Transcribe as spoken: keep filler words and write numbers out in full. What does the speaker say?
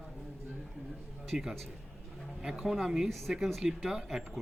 ঠিক আছে। এখন আমি সেকেন্ড স্লিভটা অ্যাড করব।